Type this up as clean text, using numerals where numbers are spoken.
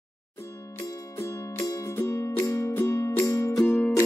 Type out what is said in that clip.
(no speech)